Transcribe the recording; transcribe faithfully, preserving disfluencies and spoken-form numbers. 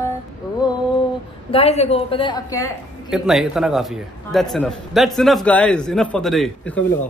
ओ guys देखो, पता है अब क्या है कि इतना ही, इतना काफी है। That's enough, that's enough guys, enough for the day. इसको भी लगाओ।